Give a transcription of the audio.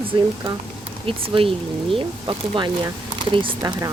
Зинка від своєї лінії, пакування 300 грам.